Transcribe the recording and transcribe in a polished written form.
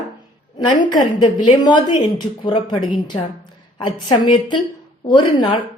நன்கறிந்த விலைமாது என்று கூறப்படுகின்றார். அச்சமயத்தில் ஒரு நாள்